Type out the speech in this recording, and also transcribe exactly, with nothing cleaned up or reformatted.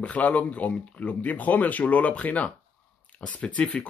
בכלל לא לומדים חומר שהוא לא לבחינה הספציפי.